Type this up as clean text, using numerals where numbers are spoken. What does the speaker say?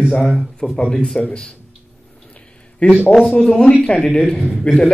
Desire for public service. He is also the only candidate with